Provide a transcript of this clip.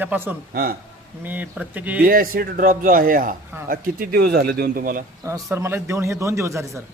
त्यापासून मी प्रत्येकी B acid drop जो आहे हा किती दिवस झाले देऊन तुम्हाला? सर, मला देऊन हे 2 दिवस झाले सर.